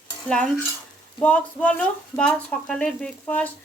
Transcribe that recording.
Lunch box বলো বা সকালের ব্রেকফাস্ট।